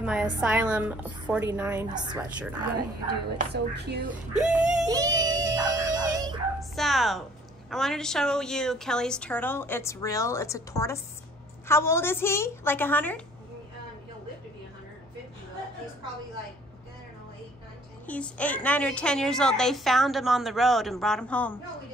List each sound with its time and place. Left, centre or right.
0.0 s a woman's voice: centre
3.3 s speech: right
4.4 s music: centre
6.6 s a woman's voice: centre
18.0 s a woman's voice: centre